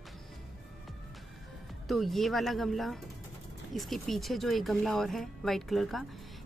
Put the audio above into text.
तो ये वाला गमला, इसके पीछे जो एक गमला और है वाइट कलर का,